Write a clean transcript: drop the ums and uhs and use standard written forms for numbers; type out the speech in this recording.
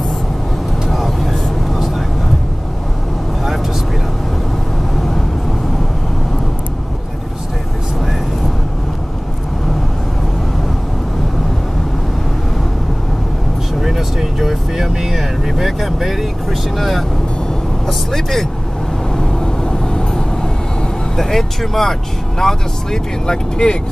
Okay. I have to speed up a little bit because I need to stay in this lane. Sharina still enjoy filming, and Rebecca and Betty, Christina are sleeping. They ate too much. Now they're sleeping like pigs.